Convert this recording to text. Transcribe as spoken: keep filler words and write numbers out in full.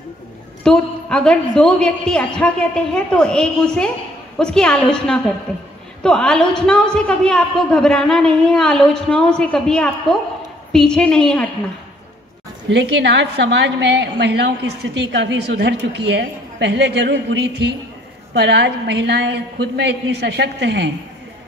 तो अगर दो व्यक्ति अच्छा कहते हैं तो एक उसे उसकी आलोचना करते हैं। तो आलोचनाओं से कभी आपको घबराना नहीं है, आलोचनाओं से कभी आपको पीछे नहीं हटना। लेकिन आज समाज में महिलाओं की स्थिति काफ़ी सुधर चुकी है। पहले ज़रूर बुरी थी, पर आज महिलाएं खुद में इतनी सशक्त हैं।